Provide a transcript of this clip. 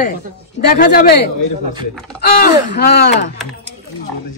দেখা যাবে। আহা।